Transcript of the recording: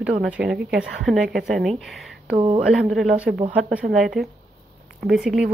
तो होना चाहिए ना कि कैसा बना है, कैसा नहीं। तो अल्हम्दुलिल्लाह उसे बहुत पसंद आए थे। बेसिकली।